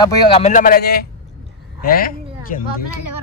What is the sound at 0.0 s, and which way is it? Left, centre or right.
A man's voice, centre.